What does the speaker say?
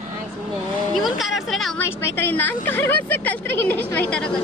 ಇವನ್ car ಓಡ್ಸ್ರೆ ಅಮ್ಮ ಎಷ್ಟು ಬೈತಾರೆ, ನಾನು ಕಾರ್ ಓಡ್ಸಕ್ ಕಲ್ತ್ರೆ ಇನ್ನೆಷ್ಟು ಬೈತಾರೋ.